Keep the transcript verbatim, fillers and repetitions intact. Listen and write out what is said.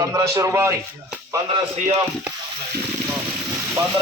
पंधराशे रुपये, पंधरा सीएम, पंधरा.